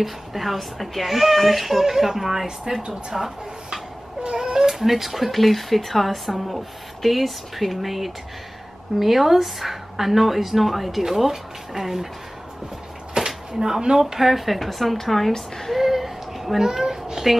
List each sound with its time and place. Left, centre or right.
0.0 s a woman's voice: centre
4.2 s a sound: right
4.8 s a woman's voice: centre
13.2 s a sound: right
13.6 s speech: right
13.9 s speech: centre
15.3 s speech: centre
15.7 s a sound: centre
16.6 s a woman's voice: centre